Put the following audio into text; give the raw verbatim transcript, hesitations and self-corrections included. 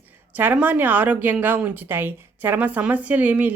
చర్మాన్ని ఆరోగ్యంగా ఉంచుతాయి. చర్మ సమస్యలు ఏమీ.